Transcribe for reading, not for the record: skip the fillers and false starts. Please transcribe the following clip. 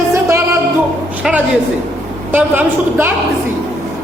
তারা সাড়া দিয়েছে। তারপর আমি শুধু ডাক দিছি।